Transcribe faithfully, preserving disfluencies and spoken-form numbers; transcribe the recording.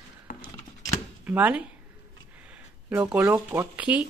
¿Vale? Lo coloco aquí.